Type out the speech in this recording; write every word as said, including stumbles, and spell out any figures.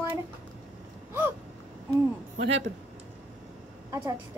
One. Mm. What happened? I touched